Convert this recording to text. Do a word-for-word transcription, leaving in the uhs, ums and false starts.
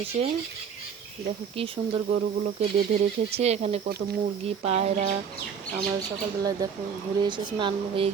এসে দেখো কি সুন্দর গরুগুলোকে বেঁধে রেখেছে। এখানে কত মুরগি, পায়রা। আমরা সকালবেলায় দেখো ঘুরে এসে স্নান হয়ে।